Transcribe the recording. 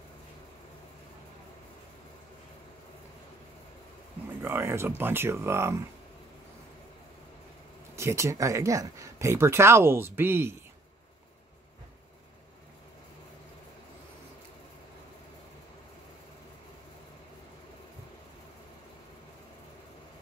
Oh my God, here's a bunch of kitchen, again, paper towels, B.